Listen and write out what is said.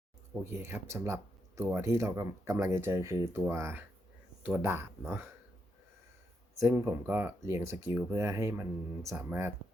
โอเคครับสำหรับตัวที่เรากำลังจะเจอคือตัวดาบเนาะ ซึ่งผมก็เรียง skill เพื่อให้มันสามารถ